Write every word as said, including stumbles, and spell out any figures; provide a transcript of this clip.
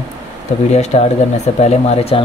तो video start करने से पहले हमारे चैनल।